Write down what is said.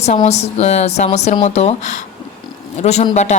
চামচের মতো রসুন বাটা।